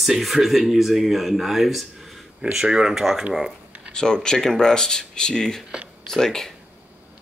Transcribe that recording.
Safer than using knives. I'm going to show you what I'm talking about. So chicken breast, you see, it's like